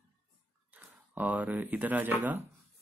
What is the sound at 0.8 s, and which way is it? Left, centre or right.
Speech, right.